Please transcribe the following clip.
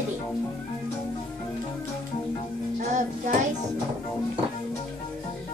Guys.